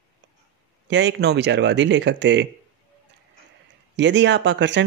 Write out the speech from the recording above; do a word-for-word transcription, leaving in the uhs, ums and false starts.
यह एक नवविचारवादी लेखक थे। यदि आप आकर्षण।